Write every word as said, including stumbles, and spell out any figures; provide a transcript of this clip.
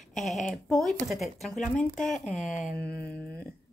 E poi potete tranquillamente ehm,